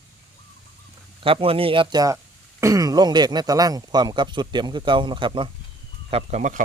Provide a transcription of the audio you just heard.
ครับงวดนี้อาจจะ ลงเลขในตารางพร้อมกับสุดเตรียมคือเก่าเนาะครับเนาะ ครับก็มาเข้า